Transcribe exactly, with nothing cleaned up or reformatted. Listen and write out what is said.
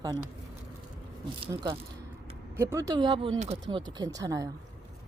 가는. 그러니까 배불뚝이 화분 같은 것도 괜찮아요.